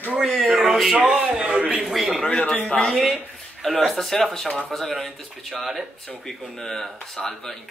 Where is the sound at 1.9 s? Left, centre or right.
Centre.